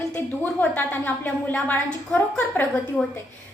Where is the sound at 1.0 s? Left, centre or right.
Left.